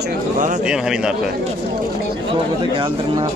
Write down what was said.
Bu ham hamin narxi. So'g'ida galdirma.